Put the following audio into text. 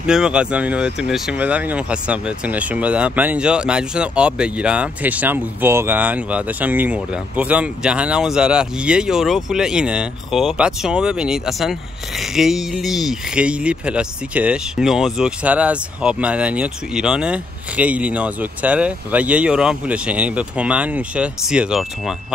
نمی‌خواستم اینو بهتون نشون بدم، اینو می‌خواستم بهتون نشون بدم. من اینجا مجبور شدم آب بگیرم، تشنم بود واقعا و داشتم میمردم. گفتم جهنم و ضرر، 1 یورو پول اینه. خب بعد شما ببینید اصلا خیلی خیلی پلاستیکش نازکتر از آب معدنی تو ایرانه، خیلی نازکتره و 1 یورو هم پولشه، یعنی به تومن می‌شه 30,000 تومن.